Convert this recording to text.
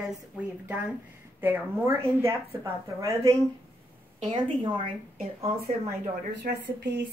We've done. They are more in-depth about the roving and the yarn, and also my daughter's recipe.